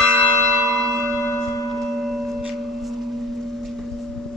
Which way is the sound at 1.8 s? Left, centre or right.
Centre.